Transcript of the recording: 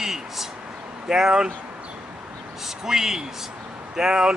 Squeeze, down, squeeze, down.